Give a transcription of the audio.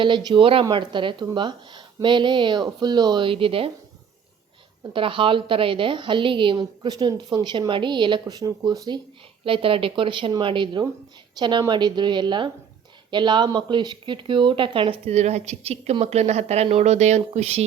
ಎಲ್ಲ ಜೋರಾಗಿ ಮಾಡ್ತಾರೆ ತುಂಬ. ಮೇಲೆ ಫುಲ್ಲು ಇದಿದೆ, ಒಂಥರ ಹಾಲ್ ಥರ ಇದೆ. ಅಲ್ಲಿಗೆ ಕೃಷ್ಣನ ಫಂಕ್ಷನ್ ಮಾಡಿ ಎಲ್ಲ ಕೃಷ್ಣನ ಕೂರಿಸಿ ಎಲ್ಲ ಈ ಥರ ಡೆಕೋರೇಷನ್ ಮಾಡಿದರು. ಚೆನ್ನಾಗಿ ಮಾಡಿದರು ಎಲ್ಲ. ಎಲ್ಲ ಮಕ್ಕಳು ಎಷ್ಟು ಕ್ಯೂಟ್ ಕ್ಯೂಟಾಗಿ ಕಾಣಿಸ್ತಿದ್ರು. ಆ ಚಿಕ್ಕ ಚಿಕ್ಕ ಮಕ್ಕಳನ್ನ ಆ ಥರ ನೋಡೋದೇ ಒಂದು ಖುಷಿ.